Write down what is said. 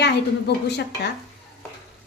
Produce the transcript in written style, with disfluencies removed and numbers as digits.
आहे, तुम्ही बघू शकता.